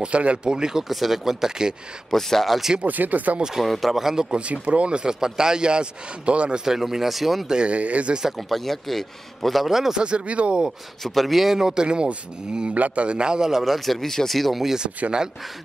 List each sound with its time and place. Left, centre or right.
0.0 s speech: right; by 1.8 s centre
2.0 s speech: centre
2.4 s a man's voice: centre
2.8 s speech: right
3.6 s speech: centre
4.4 s speech: right
6.6 s speech: centre
7.4 s speech: right
7.7 s speech: right
8.3 s a man's voice: centre
9.9 s speech: right
11.1 s speech: centre; by 13.5 s right
13.5 s a man's voice: centre
14.6 s speech: centre